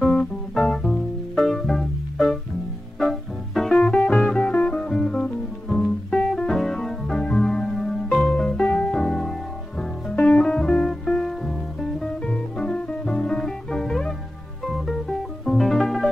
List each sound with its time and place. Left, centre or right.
0.0 s music: centre
3.7 s music: centre
7.7 s music: centre
8.2 s music: centre